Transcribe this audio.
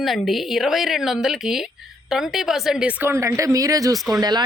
అండి. 2200కి 20% డిస్కౌంట్ అంటే మీరే చూసుకోండి ఎలా.